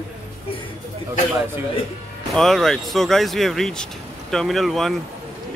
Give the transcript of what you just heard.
Okay, bye. See you there. All right, so guys, we have reached Terminal 1.